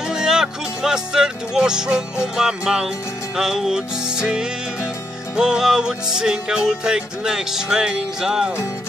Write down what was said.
Only I could master the washroom on my mouth. I would sing, oh I would sing, I will take the next trainings out.